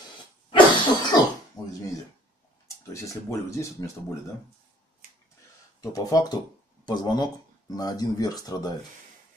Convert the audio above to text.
Ой, извините. То есть, если боль вот здесь, вот место боли, да, то по факту позвонок на один верх страдает.